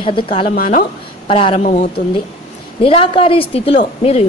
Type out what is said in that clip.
బేహద్ కాలమానం ప్రారంభమవుతుంది. నిరాకారి స్థితిలో మీరు.